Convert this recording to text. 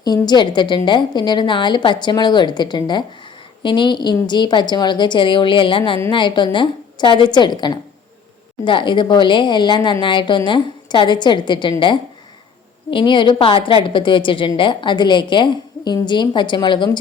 ഇഞ്ചി എടുത്തിട്ടുണ്ട്. പിന്നെ ഒരു 4 പച്ചമുളകും എടുത്തിട്ടുണ്ട്. ഇനി ഇഞ്ചി, പച്ചമുളക്, ചെറിയ ഉള്ളി എല്ലാം നന്നായിട്ടൊന്ന് ചതച്ചെടുക്കണം. ഇതാ ഇതുപോലെ എല്ലാം നന്നായിട്ടൊന്ന് ചതച്ചെടുത്തിട്ടുണ്ട്. ഇനി ഒരു പാത്രം അടുപ്പത്ത് വെച്ചിട്ടുണ്ട്. അതിലേക്ക് ഇഞ്ചിയും പച്ചമുളകും.